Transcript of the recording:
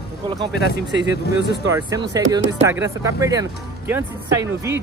Vou colocar um pedacinho pra vocês verem dos meus stories. Se você não segue eu no Instagram, você tá perdendo. Porque antes de sair no vídeo,